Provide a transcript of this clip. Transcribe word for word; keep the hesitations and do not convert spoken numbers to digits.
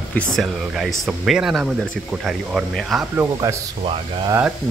Official. Guys तो मेरा नाम है दर्शित कोठारी और मैं आप लोगों का स्वागत।